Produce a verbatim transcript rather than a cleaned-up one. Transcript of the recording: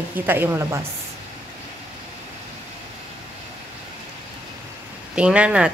Kita yung labas. Tingnan natin.